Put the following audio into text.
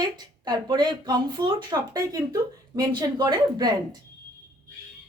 তারপরে কমফোর্ট, সবটাই কিন্তু মেনশন করে ব্র্যান্ড।